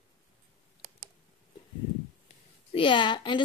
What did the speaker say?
Yeah, and